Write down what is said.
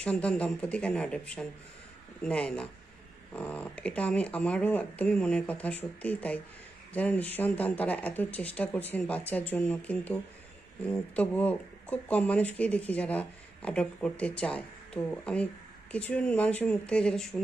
সন্তান দম্পতি কেন অ্যাডপশন নেয় না? এটা আমারও একদমই মনের কথা, সত্যিই তাই। যারা নিঃসন্তান তারা এত চেষ্টা করছেন বাচ্চার জন্য, কিন্তু তবুও খুব কম মানুষকেই দেখি যারা অ্যাডপ্ট করতে চায়। তো আমি কিছু মানুষের মুখ থেকে যেটা শুনি।